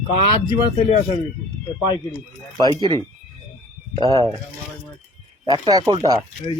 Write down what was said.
কাজ জীবন ফেলে আসে আমি পাইকারি। পাইকারি, হ্যাঁ। একটা কোনটা?